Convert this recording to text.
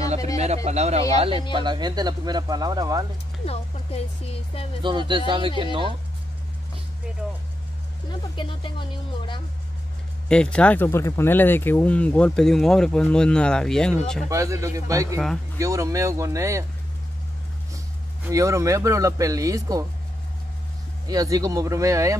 La primera palabra vale, para la gente la primera palabra vale. No, porque si usted me Solo usted sabe que no. Pero no, porque no tengo ni un morado. Exacto, porque ponerle de que un golpe de un hombre pues no es nada bien, mucha. Lo que pasa es que yo bromeo con ella. Yo bromeo, pero la pelisco. Y así como bromea ella.